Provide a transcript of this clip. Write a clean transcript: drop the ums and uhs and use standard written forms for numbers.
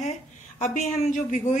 है। अभी हम जो भिगोई